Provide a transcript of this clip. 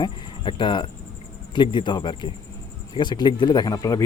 একটা ক্লিক দিতে হবে আর কি, ঠিক আছে? ক্লিক দিলে দেখেন আপনারা।